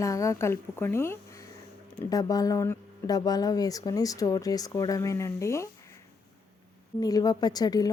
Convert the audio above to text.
లాగా కలుపుకొని డబాలో వేసుకొని స్టోర్ చేసుకోవడమేనండి. నిల్వ పచ్చడిలో.